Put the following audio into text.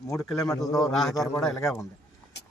3 కిలోమీటర్ల రహదారి కూడా ఇలాగే ఉంది.